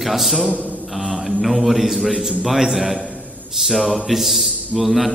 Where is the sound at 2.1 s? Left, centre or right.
Centre.